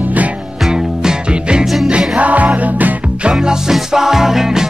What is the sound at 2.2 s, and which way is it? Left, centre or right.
Music, right.